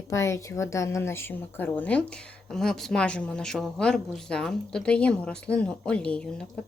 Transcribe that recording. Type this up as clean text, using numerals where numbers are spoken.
Кипають вода на наші макарони. Ми обсмажимо нашого гарбуза, додаємо рослинну олію на